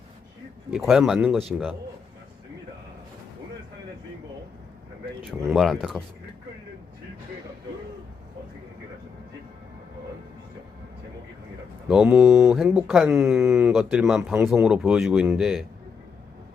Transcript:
이게 과연 맞는 것인가? 정말 안타깝습니다. 너무 행복한 것들만 방송으로 보여주고 있는데.